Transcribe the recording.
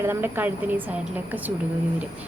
നമ്മുടെ കഴുത്തിന് ഈ സൈഡിലൊക്കെ ചൂടുകുരു വരും.